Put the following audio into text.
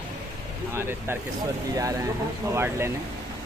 हमारे तारकेश्वर जी जा रहे हैं अवार्ड लेने।